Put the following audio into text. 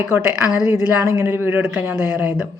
ആയിക്കോട്ടെ, അങ്ങനെ രീതിയിലാണ് ഇങ്ങനെ ഒരു വീഡിയോ എടുക്കാൻ ഞാൻ തയ്യാറായത്.